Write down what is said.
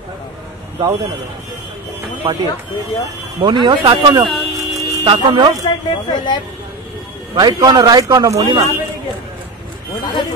जाऊ दे ना पाटी. मोनी हो, start from yo, start from yo. Right corner, right corner Moni ma'am.